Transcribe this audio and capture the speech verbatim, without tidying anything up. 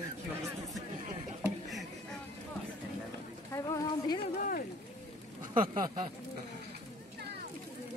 Hai ba hang di lo.